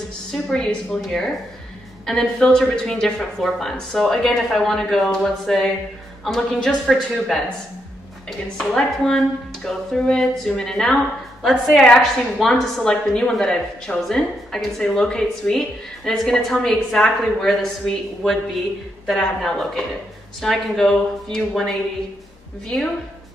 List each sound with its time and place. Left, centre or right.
0.3 s a woman's voice: centre